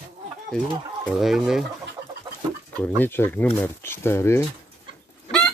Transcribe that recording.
I kolejny kurniczek numer 4.